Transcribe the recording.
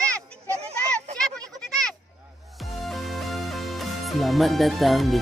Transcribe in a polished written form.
Siap mengikuti tes. Selamat datang di